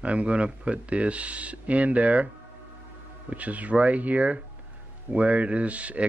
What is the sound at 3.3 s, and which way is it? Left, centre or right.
Speech, right.